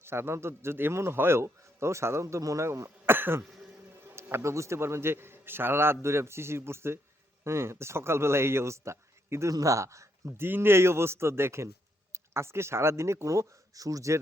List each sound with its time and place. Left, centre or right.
0.0 s a man's voice: right
3.1 s cough: right
4.1 s a man's voice: right